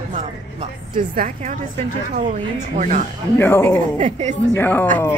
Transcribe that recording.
Mom, does that count as vintage Halloween or not? No, no.